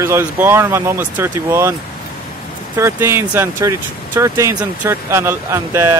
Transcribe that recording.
I was born when my mum was 31. 13s and 30, 13s and